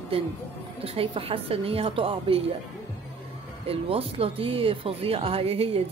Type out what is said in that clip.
جدا، كنت خايفة حاسة ان هي هتقع بيا. الوصلة دي فظيعة، هي.